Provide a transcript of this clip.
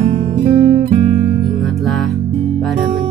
Ingatlah pada.